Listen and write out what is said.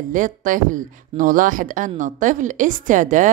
للطفل. نلاحظ أن الطفل استدار.